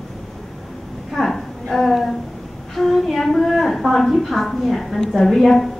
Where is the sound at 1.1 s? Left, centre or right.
Centre.